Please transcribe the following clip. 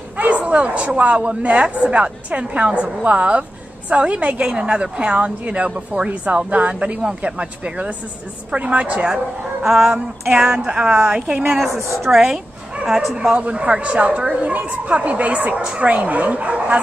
He's a little Chihuahua mix, about 10 pounds of love. So he may gain another pound, you know, before he's all done, but he won't get much bigger. This is pretty much it. He came in as a stray to the Baldwin Park shelter. He needs puppy basic training.